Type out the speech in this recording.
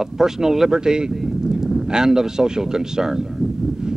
Of personal liberty and of social concern.